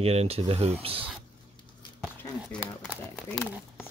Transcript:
Get into the hoops. I'm trying to figure out what that gray is.